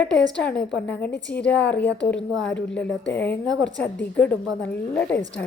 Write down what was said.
ടേസ്റ്റാണ്. പൊന്നാങ്കണ്ണി ചീര അറിയാത്തവരൊന്നും ആരുമില്ലല്ലോ. തേങ്ങ കുറച്ച് അധികം ഇടുമ്പോൾ നല്ല ടേസ്റ്റാണ്.